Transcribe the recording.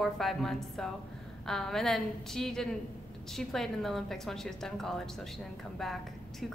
Or 5 months. So, and then she played in the Olympics when she was done college, so she didn't come back to